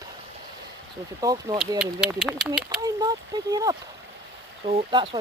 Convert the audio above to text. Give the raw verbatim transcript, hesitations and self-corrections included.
So if the dog's not there and ready waiting for me, I'm not picking it up. So that's why.